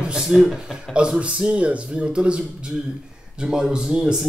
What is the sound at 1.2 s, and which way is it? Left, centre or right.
Speech, right.